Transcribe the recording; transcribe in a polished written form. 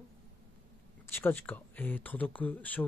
近々、届く商